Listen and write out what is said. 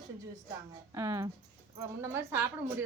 செஞ்சு வச்சுட்டாங்க. முன்ன மாதிரி சாப்பிட முடியல.